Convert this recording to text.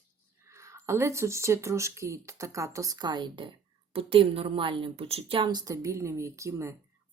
Але тут ще трошки така тоска йде по тим нормальним почуттям, стабільним, які ми.